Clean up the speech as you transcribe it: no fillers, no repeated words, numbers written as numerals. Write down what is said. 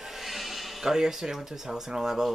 Got it yesterday, went to his house and all that, blah, blah,